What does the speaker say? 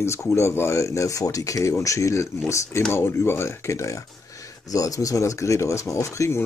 Ist cooler, weil ne, 40K und Schädel muss immer und überall, kennt ihr ja. So, jetzt müssen wir das Gerät auch erstmal aufkriegen.